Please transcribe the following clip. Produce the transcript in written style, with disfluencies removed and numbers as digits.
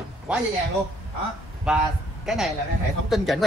Quá dễ dàng luôn. Đó. Và cái này là cái hệ thống tinh chỉnh.